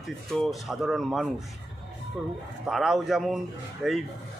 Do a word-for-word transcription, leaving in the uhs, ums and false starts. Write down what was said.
নেতৃত্ব, সাধারণ মানুষ, তো তারাও যেমন এই।